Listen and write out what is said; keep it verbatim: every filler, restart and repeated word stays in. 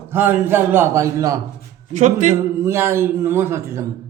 হ্যাঁ, যা ল ভাই ল। সত্যি? মুই আর নমাজ পড়তে যাবো।